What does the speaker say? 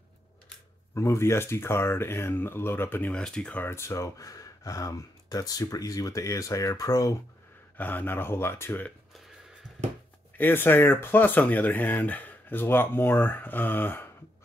Remove the SD card and load up a new SD card. So that's super easy with the ASIAIR Pro. Not a whole lot to it. ASIAIR Plus, on the other hand, is a lot more